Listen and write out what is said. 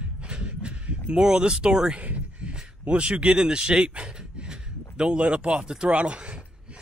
Moral of the story, once you get into shape, don't let up off the throttle.